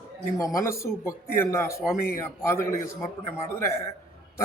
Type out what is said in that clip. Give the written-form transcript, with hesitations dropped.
ನಿಮ್ಮ ಮನಸ್ಸು ಭಕ್ತಿಯನ್ನು ಸ್ವಾಮಿಯ ಪಾದಗಳಿಗೆ ಸಮರ್ಪಣೆ ಮಾಡಿದ್ರೆ.